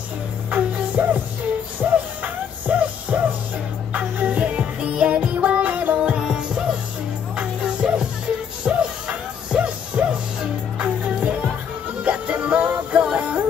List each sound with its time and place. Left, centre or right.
1.0 s music: right